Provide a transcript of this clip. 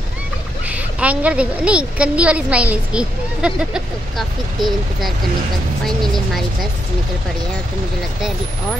Anger देखो, नहीं कंदी वाली स्माइल है इसकी। तो काफ़ी देर इंतज़ार करने के बाद फाइनली हमारी बस निकल पड़ी है और तो मुझे लगता है अभी और।